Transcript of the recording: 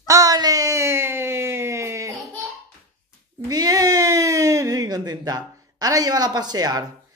¡Ole! ¡Bien! ¡Qué contenta! Ahora llévala a pasear.